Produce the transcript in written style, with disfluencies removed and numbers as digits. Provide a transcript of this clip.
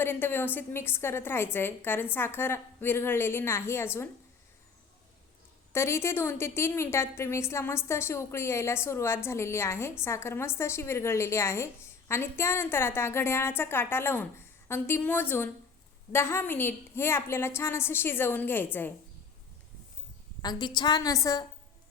पर्यंत व्यवस्थित मिक्स करत राहायचं आहे, कारण साखर विरघळलेली नाही अजून. तर इथे 2 ते 3 मिनिटात प्रीमिक्सला मस्त अशी उकळी यायला सुरुवात झालेली आहे. साखर मस्त अशी विरघळलेली आहे. आणि त्यानंतर आता घड्याळाचा काटा लावून अगदी मोजून 10 मिनिट हे आपल्याला छान असं शिजवून घ्यायचं आहे. अगदी छान असं.